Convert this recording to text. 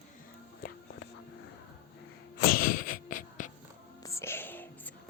Dobra, kurwa.